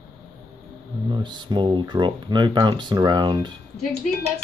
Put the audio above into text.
A nice small drop, no bouncing around. Digsby left.